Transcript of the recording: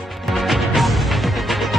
(no speech)